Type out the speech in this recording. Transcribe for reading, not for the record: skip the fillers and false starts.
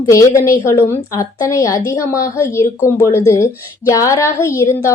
வேதனைகளும் அத்தனை அதிகமாக இருக்கும் பொழுது யாராக இருந்தாலும்.